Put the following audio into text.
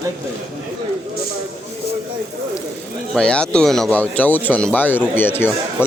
ભાઈ, આ તુવેરનો ભાવ 1422 રૂપિયા થયો.